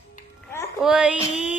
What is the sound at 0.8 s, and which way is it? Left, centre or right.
Speech, centre.